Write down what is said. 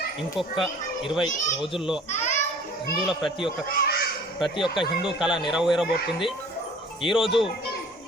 ఇంకొక 20 రోజుల్లో హిందువుల ప్రతి ఒక్క హిందూ కళ నెరవేరబోతుంది. ఈరోజు.